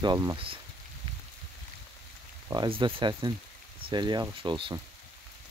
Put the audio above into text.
Qalmaz. Payızda çətin sel yağış olsun.